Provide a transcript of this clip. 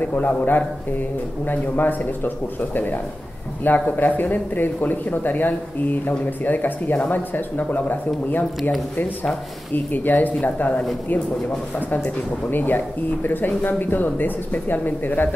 De colaborar un año más en estos cursos de verano. La cooperación entre el Colegio Notarial y la Universidad de Castilla-La Mancha es una colaboración muy amplia, intensa y que ya es dilatada en el tiempo, llevamos bastante tiempo con ella, pero si hay un ámbito donde es especialmente grata.